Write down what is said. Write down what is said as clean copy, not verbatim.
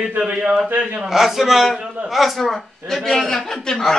Καλύτερα για τέτοια να... Άσε με, άσε με. Δεν πειράζει, αφέντη.